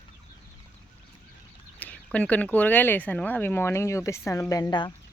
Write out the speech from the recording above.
కొన్ని కొన్ని కూరగాయలు వేసాను, అవి మార్నింగ్ చూపిస్తాను. బెండ.